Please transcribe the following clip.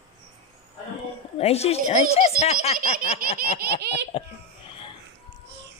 Ay, sus, ay, sus.